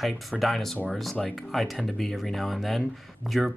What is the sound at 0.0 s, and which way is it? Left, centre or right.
Speech, centre.